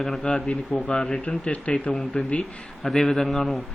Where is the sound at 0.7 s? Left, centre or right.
Left.